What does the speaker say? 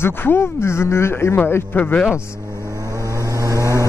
Diese Kurven, die sind immer echt pervers.